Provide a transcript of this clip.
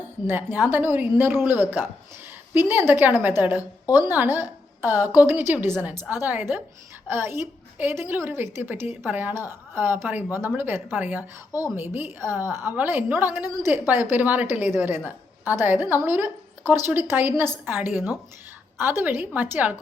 ഞാൻ തന്നെ ഒരു ഇന്നർ റൂള് വെക്കുക. പിന്നെ എന്തൊക്കെയാണ് മെത്തേഡ്? ഒന്നാണ് കോഗ്നിറ്റീവ് ഡിസണൻസ്. അതായത് ഈ ഏതെങ്കിലും ഒരു വ്യക്തിയെ പറ്റി പറയുമ്പോൾ നമ്മൾ പറയുക, ഓ, മേ ബി അവൾ എന്നോട് അങ്ങനെയൊന്നും പെരുമാറിയിട്ടില്ല ഇതുവരെ എന്ന്. അതായത് നമ്മളൊരു കുറച്ചുകൂടി കൈൻഡ്നെസ് ആഡ് ചെയ്യുന്നു. അതുവഴി മറ്റേ ആൾക്ക്.